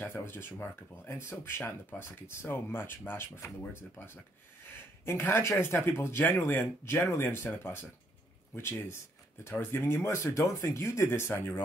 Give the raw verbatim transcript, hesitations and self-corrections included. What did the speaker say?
I thought was just remarkable. And so pshat in the pasuk, it's so much mashma from the words of the pasuk. In contrast to how people generally and generally understand the pasuk, which is the Torah is giving you musar, don't think you did this on your own.